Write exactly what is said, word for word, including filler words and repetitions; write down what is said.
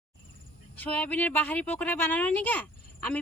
সয়াবিনের বাহারি পকোড়া বানানোর নিগা আমি।